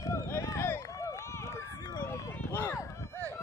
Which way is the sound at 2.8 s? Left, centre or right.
Left.